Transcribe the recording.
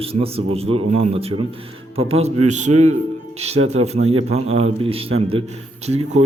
Nasıl bozulur onu anlatıyorum. Papaz büyüsü kişiler tarafından yapılan ağır bir işlemdir. Çizgi.